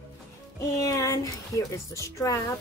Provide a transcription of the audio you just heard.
And here is the strap.